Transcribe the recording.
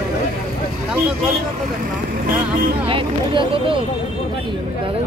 কালকে গলিগত দেখলাম।